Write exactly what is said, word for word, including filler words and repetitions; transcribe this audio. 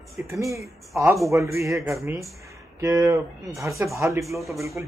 इतनी आग उगल रही है गर्मी कि घर से बाहर निकलो तो बिल्कुल।